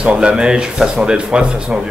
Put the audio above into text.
Fasteneur de la Meije, Fasteneur d'Ailefroide, Fasteneur du